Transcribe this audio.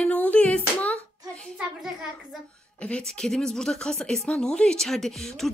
Ne oluyor Esma? Tarçın sen burada kal kızım. Evet, kedimiz burada kalsın. Esma ne oluyor içeride? Dur.